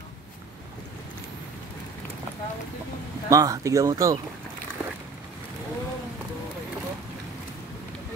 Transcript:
Ma, tignan mo to.